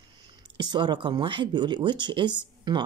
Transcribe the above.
السؤال رقم 1 بيقول which is not.